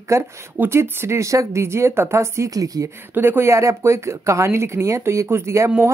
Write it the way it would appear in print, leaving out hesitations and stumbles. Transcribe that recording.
कर उचित शीर्षक दीजिए तथा सीख लिखिए। तो देखो यार आपको एक कहानी लिखनी है, तो ये कुछ दिया है। मोहन।